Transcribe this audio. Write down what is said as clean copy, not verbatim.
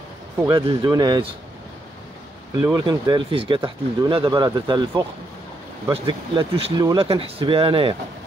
فوق هاد اللدونه هادي. في الأول كنت داير الفيزكا تحت اللدونه، دابا راه درتها للفوق باش ديك la touche الأولى كنحس بها انايا.